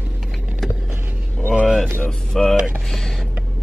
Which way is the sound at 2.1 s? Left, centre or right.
Centre.